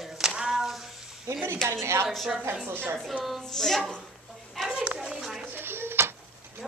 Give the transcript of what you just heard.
They're loud. Anybody got an People are sharpening actual pencil sharpener? pencils. No. Haven't I shown you my sharpener?